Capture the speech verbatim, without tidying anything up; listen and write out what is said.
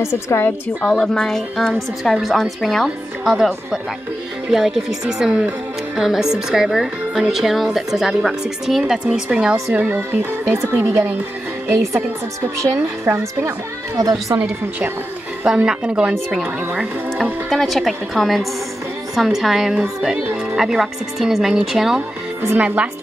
Subscribe to all of my um, subscribers on Springel, although, but yeah, like if you see some um, a subscriber on your channel that says Abby Rock sixteen, that's me, Springel, so you'll be basically be getting a second subscription from Springel, although just on a different channel. But I'm not gonna go on Springel anymore. I'm gonna check like the comments sometimes, but Abby Rock sixteen is my new channel. This is my last